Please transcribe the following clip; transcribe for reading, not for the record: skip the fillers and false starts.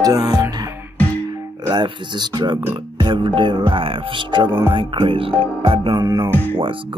Done. Life is a struggle, everyday life, struggling like crazy. I don't know what's going.